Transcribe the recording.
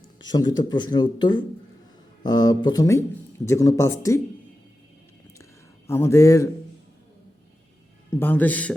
সংক্ষিপ্ত প্রশ্নের উত্তর। প্রথমেই যে কোনো পাঁচটি। আমাদের বাংলাদেশ।